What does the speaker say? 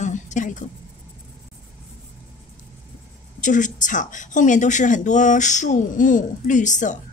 这还有一棵，就是草，后面都是很多树木，绿色。